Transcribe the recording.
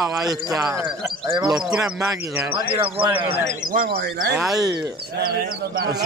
Ahí está. Los tres máquinas. Máquinas buenas. Ahí.